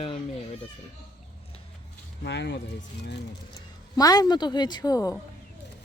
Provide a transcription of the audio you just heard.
মেয়ে, ওইটা ছেলে। মায়ের মতো হয়েছে, মায়ের মতো। মায়ের মতো হয়েছো।